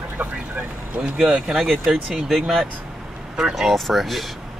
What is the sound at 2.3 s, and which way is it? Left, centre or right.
Speech, centre.